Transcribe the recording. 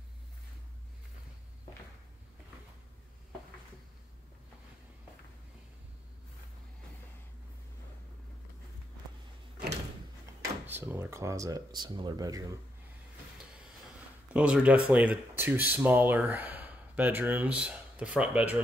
Similar closet, similar bedroom. Those are definitely the two smaller bedrooms. The front bedroom.